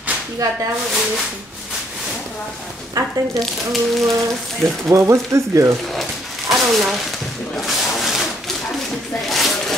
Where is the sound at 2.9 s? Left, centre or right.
Right.